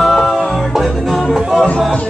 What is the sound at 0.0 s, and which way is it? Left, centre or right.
Music, centre.